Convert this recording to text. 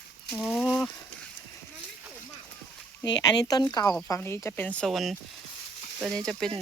โอ้ นี่อันนี้ต้นเก่าฝั่งนี้จะเป็นโซน ตัวนี้จะเป็น